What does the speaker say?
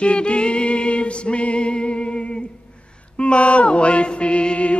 She leaves me, my wifey.